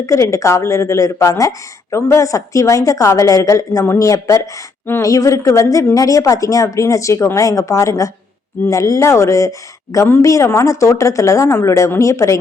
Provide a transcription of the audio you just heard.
2 காவலர்கள் இருப்பாங்க. ரொம்ப சக்தி வாய்ந்த காவலர்கள் இந்த முனியப்பர். இவருக்கு வந்து முன்னாடியே பார்த்தீங்க அப்படின்னு வச்சுக்கோங்களேன், இங்கே பாருங்க, நல்ல ஒரு கம்பீரமான தோற்றத்துல தான் நம்மளோட முனியப்பரை.